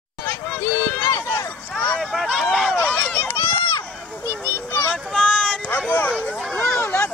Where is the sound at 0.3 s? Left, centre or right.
Left.